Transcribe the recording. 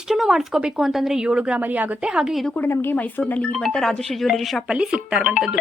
ಇಷ್ಟನ್ನು ಮಾಡಿಸ್ಕೋಬೇಕು ಅಂತಂದ್ರೆ 7 ಗ್ರಾಮಲ್ಲಿ ಆಗುತ್ತೆ. ಹಾಗೆ ಇದು ಕೂಡ ನಮಗೆ ಮೈಸೂರಿನಲ್ಲಿ ಇರುವಂಥ ರಾಜಶ್ರೀ ಜ್ಯುವೆಲರಿ ಶಾಪ್ ಅಲ್ಲಿ ಸಿಗ್ತಾ ಇರುವಂತದ್ದು.